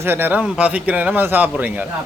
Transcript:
நேரம் பசிக்கிற நேரம் அதை சாப்பிட்றீங்க.